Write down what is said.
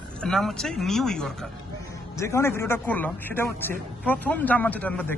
নাম হচ্ছে new yorker. যে কারণে ভিডিওটা করলাম সেটা হচ্ছে প্রথম জামা যেটা আমরা।